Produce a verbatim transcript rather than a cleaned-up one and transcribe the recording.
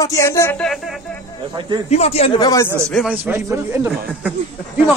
Macht die Ente? Wie macht die Ente? Wer weiß es? Wer weiß, wie die, die Ente macht? Wie macht